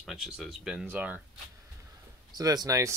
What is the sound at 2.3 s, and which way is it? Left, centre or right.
Speech, right.